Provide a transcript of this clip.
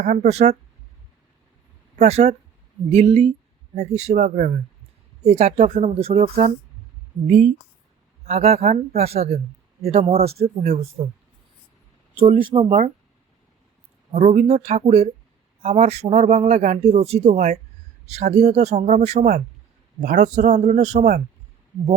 খান প্রাসাদ, দিল্লি নাকি সেবাগ্রামে? এই চারটে অপশনের মধ্যে সঠিক অপশান বি আগা খান প্রাসাদে, যেটা মহারাষ্ট্রের পুনে অবস্থিত। 40 নম্বর, রবীন্দ্রনাথ ঠাকুরের আমার সোনার বাংলা গানটি রচিত হয় স্বাধীনতা সংগ্রামের সময়, ভারত ছাড়ো আন্দোলনের সময়,